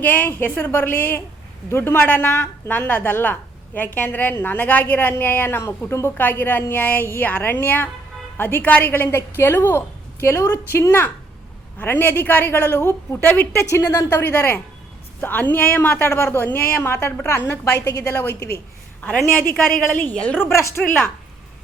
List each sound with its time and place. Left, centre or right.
0.0 s a woman's voice: left
13.7 s a woman's voice: left
14.1 s a woman's voice: left
17.7 s a woman's voice: left
19.2 s a woman's voice: left
20.4 s a woman's voice: left